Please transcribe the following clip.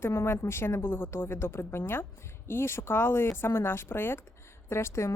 Той момент ми ще не були готові до придбання і шукали саме наш проєкт. Зрештою, ми